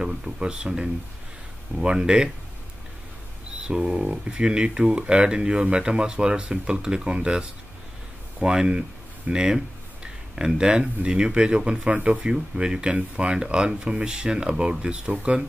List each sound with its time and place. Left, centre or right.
0.0 s speech: centre
2.0 s speech: centre
3.6 s speech: centre